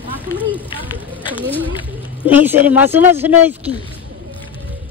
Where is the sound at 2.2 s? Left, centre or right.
Centre.